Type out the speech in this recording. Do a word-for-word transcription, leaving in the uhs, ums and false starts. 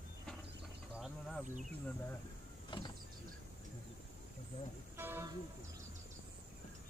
வரலன்னா அப்படி விட்டுக்கலாம்டா.